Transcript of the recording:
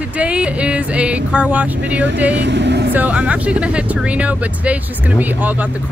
Today is a car wash video day, so I'm actually gonna head to Reno, but today it's just gonna be all about the